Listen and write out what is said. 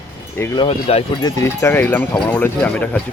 এগুলো হয়তো dry fruit দিয়ে 30 টাকা, এগুলো আমি খাবো না বলেছি, আমি এটা খাচ্ছি।